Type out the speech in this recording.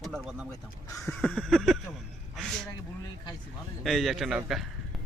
এই যে একটা নৌকা।